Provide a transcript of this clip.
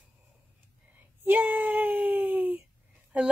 Yay!